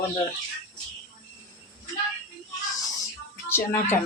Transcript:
বন্ধুরা। হচ্ছে না কেন?